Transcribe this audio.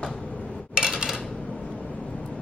(no speech)